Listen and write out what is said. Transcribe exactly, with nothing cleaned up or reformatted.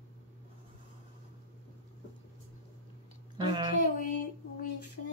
Okay, we we finished.